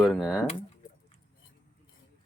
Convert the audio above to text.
பாருங்க.